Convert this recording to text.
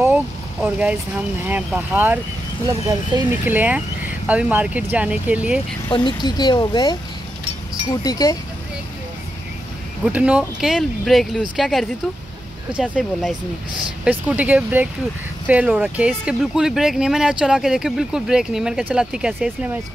और गाइस हम हैं बाहर, मतलब घर से ही निकले हैं अभी मार्केट जाने के लिए। और निक्की के हो गए स्कूटी के घुटनों के ब्रेक लूज। क्या कह रही थी तू? कुछ ऐसे ही बोला इसने। स्कूटी के ब्रेक फेल हो रखे हैं, इसके बिल्कुल ही ब्रेक नहीं है। मैंने आज चला के देखे, बिल्कुल ब्रेक नहीं। मैंने कहा चलाती कैसे है, इसलिए मैं इसको।